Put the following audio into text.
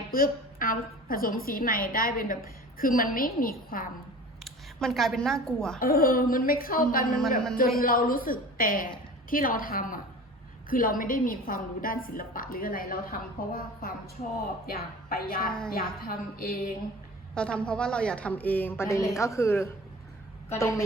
ปุ๊บเอาผสมสีใหม่ได้เป็นแบบ คือมันไม่มีความ มันกลายเป็นน่ากลัว เออ มันไม่เข้ากันมันแบบ มัน จนเรารู้สึกแต่ที่เราทำอ่ะ คือเราไม่ได้มีความรู้ด้านศิลปะหรืออะไร เราทำเพราะว่าความชอบอยากประหยัดอยากทำเอง เราทำเพราะว่าเราอยากทำเองประเด็นก็คือ ก็ได้ ตรง